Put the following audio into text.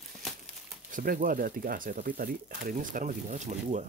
Sebenarnya gue ada 3 AC, tapi tadi hari ini sekarang lagi nyala cuma 2.